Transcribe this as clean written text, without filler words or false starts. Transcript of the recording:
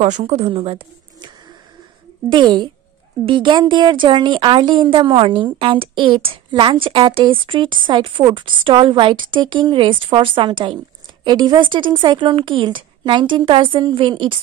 অসংখ্য ধন্যবাদ। They began their journey early in the morning and ate lunch at a street side food stall while taking rest for some time. A devastating cyclone killed 19 person when it